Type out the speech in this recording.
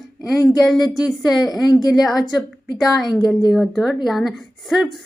Engellediyse engeli açıp bir daha engelliyordur. Yani sırf.